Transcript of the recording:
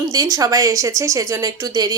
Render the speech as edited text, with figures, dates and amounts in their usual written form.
দিন সবাই এসেছে, সেজন্য একটু দেরি।